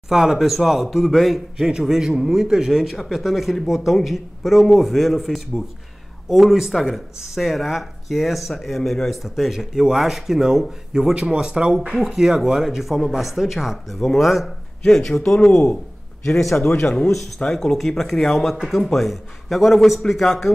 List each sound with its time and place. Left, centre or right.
0.1 s speech: centre